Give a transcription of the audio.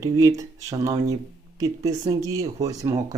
Привіт, шановні підписники, гості мого.